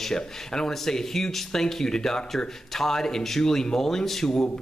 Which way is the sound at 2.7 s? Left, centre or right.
Centre.